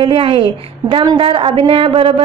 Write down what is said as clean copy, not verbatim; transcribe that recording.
आहे. दमदार अभिनयाबरोबर.